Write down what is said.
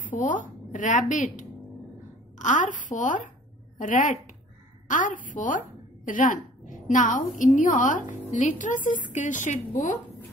For rabbit, R for rat, R for run. Now in your literacy skill sheet book,